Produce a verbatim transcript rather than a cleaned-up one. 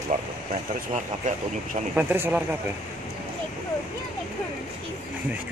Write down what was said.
Solar. Penter solar kabeh tonyo pisan iki. Penter solar kabeh.